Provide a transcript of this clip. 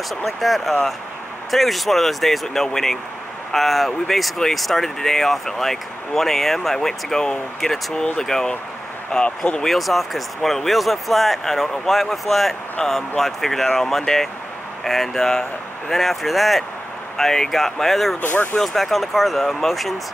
Or something like that. Today was just one of those days with no winning. We basically started the day off at like 1 a.m. I went to go get a tool to go pull the wheels off because one of the wheels went flat. I don't know why it went flat. We'll have to figure that out on Monday. And then after that, I got the work wheels back on the car, the Motions.